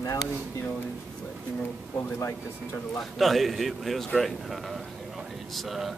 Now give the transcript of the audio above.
You know, what was it like just in terms of locking? No, he was great. You know, he's.